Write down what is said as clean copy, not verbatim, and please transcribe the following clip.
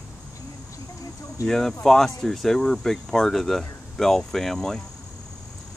Yeah, the Fosters, they were a big part of the Bell family.